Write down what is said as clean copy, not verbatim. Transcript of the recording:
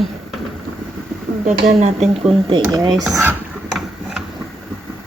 Dagdagan natin konti, guys.